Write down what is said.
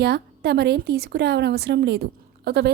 తమరేం తీసుకురావనవసరం లేదు. ఒకవేళ.